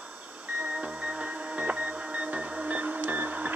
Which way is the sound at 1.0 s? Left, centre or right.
Right.